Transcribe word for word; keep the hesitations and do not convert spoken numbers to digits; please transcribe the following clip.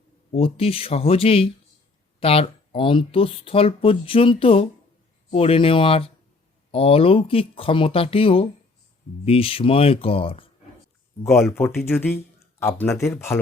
অতি সহজেই তার অন্তঃস্থল পর্যন্ত পড়ে নেওয়ার অলৌকিক ক্ষমতাটিও বিস্ময়কর। গল্পটি যদি আপনাদের ভালো।